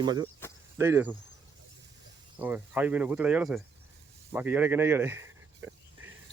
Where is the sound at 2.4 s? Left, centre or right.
Centre.